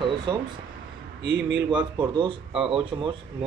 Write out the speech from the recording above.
A 2 ohms y 1000 watts por 2 a 8 mhos.